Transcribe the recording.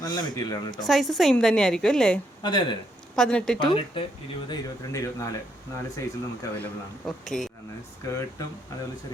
നല്ല മെറ്റീരിയലാണ് കേട്ടോ. സൈസ് സെയിം തന്നെയായിരിക്കും അല്ലേ? അതെ. 18 ടു 18, 20, 22, 24, നാല് സൈസിൽ നമുക്ക് അവൈലബിൾ ആണ്. സ്കേർട്ടും അതേപോലെ ചെറിയ.